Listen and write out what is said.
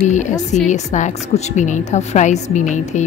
भी ऐसी स्नैक्स कुछ भी नहीं था, फ्राइज़ भी नहीं थे।